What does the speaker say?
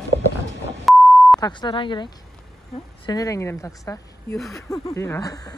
Taksiler hangi renk? Hı? Senin renginde mi taksiler? Yok. Değil mi?